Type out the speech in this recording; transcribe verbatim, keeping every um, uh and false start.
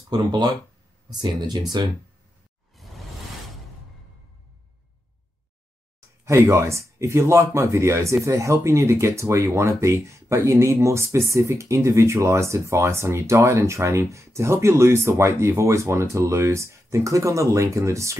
Put them below. I'll see you in the gym soon. Hey guys, if you like my videos, if they're helping you to get to where you want to be, but you need more specific individualized advice on your diet and training to help you lose the weight that you've always wanted to lose, then click on the link in the description.